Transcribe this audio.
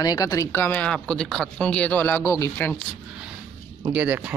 खाने का तरीका मैं आपको दिखाता हूँ। ये तो अलग होगी फ्रेंड्स, ये देखें।